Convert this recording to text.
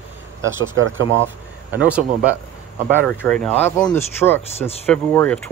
That stuff's got to come off. I noticed something about my battery tray now. I've owned this truck since February of